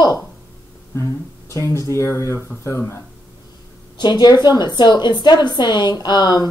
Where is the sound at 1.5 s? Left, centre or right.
Left.